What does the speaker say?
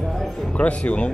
Красиво, ну.